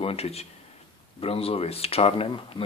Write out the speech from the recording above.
Łączyć brązowy z czarnym. No.